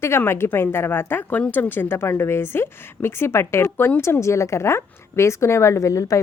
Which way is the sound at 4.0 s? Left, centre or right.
Left.